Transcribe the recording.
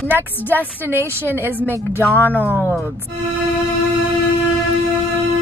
Next destination is McDonald's.